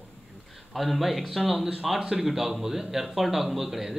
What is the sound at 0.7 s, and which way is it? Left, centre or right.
Speech, centre.